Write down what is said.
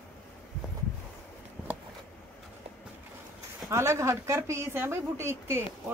अलग हटकर पीस है भाई बुटीक के। और।